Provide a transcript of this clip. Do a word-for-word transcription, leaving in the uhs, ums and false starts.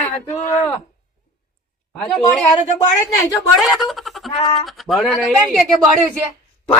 હાચું. જો બળે હારે તો બળે જ નહીં, જો બળે લે તું. ના. આ તો બળે નહીં. કેમ કે કે બળ્યું છે.